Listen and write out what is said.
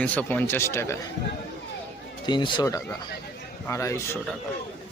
350 টাকা, 300 টাকা, 250 টাকা।